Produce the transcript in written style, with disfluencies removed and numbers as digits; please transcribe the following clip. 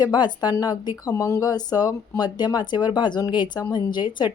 ते भाजताना अगदी खमंग असं मध्यम आचेवर भाजून घ्यायचं, म्हणजे.